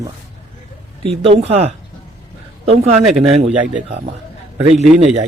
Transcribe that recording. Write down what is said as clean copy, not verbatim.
ဒီသုံးခါနဲ့ဂဏန်းကိုရိုက်တဲ့အခါမှာဘရိတ်လေးနဲ့ရိုက်။